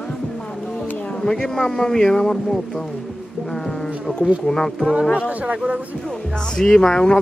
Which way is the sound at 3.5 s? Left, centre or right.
Centre.